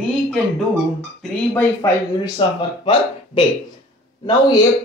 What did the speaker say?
B can do 3 by 5 units of work per day. Now A